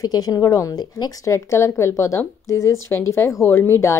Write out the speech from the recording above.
కూడా ఉంది. Next red కలర్కి వెళ్ళిపోదాం. This is 25 hold me darling.